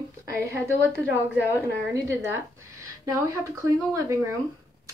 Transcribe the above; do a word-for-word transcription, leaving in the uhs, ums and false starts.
I had to let the dogs out, and I already did that. Now we have to clean the living room.